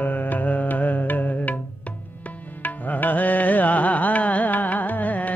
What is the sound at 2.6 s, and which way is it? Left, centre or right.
Carnatic music, left.